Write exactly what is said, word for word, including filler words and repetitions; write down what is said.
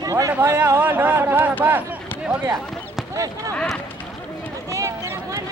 Hold भैया, hold hold, बस बस हो गया।